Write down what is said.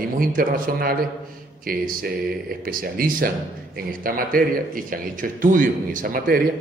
Organismos internacionales que se especializan en esta materia y que han hecho estudios en esa materia.